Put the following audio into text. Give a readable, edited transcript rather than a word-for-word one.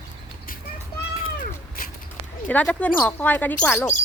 เดี๋ยวเราจะขึ้นหอคอยกันดีกว่าลูก